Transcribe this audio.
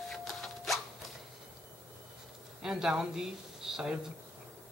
And down the side of the